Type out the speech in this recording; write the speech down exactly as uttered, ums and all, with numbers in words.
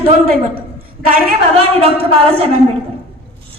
दोन दैवत, गाडगे बाबा आणि डॉक्टर बाबासाहेब आंबेडकर.